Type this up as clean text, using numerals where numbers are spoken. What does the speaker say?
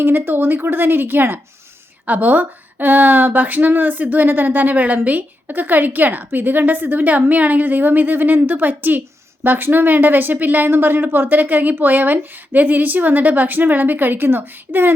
ഇങ്ങനെ തോന്നിക്കൊണ്ട് തന്നെ ഇരിക്കുകയാണ്. അപ്പോൾ ഭക്ഷണം സിദ്ധു തന്നെ തന്നെ തന്നെ വിളമ്പി ഒക്കെ കഴിക്കുകയാണ്. അപ്പോൾ ഇത് കണ്ട സിദ്ധുവിന്റെ അമ്മയാണെങ്കിൽ ദൈവം ഇത് ഇവനെന്തു പറ്റി, ഭക്ഷണം വേണ്ട വിശപ്പില്ല എന്നും പറഞ്ഞിട്ട് പുറത്തേക്ക് ഇറങ്ങി പോയവൻ ദേ തിരിച്ചു വന്നിട്ട് ഭക്ഷണം വിളമ്പി കഴിക്കുന്നു. ഇതവൻ.